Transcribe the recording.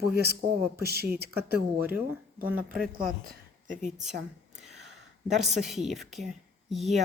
Обов'язково пишіть категорію, бо, наприклад, дивіться, Дар Софіївки є.